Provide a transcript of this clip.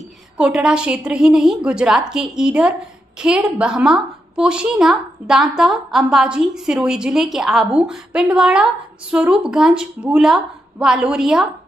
कोटड़ा क्षेत्र ही नहीं, गुजरात के ईडर, खेड़ बहमा, पोशीना, दांता, अंबाजी, सिरोही जिले के आबू, पिंडवाड़ा, स्वरूपगंज, भूला, वालोरिया,